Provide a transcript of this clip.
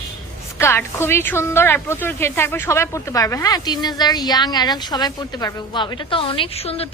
Skirt খুবই সুন্দর আর প্রচুর ঘের থাকবে, সবাই পড়তে পারবে। হ্যাঁ, teenager, young adult সবাই পড়তে পারবে। ওয়াও, এটা তো অনেক সুন্দর।